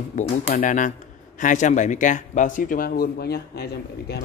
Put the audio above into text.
Bộ mũi khoan đa năng 270k, bao ship cho bác luôn các bác nhá, 270k.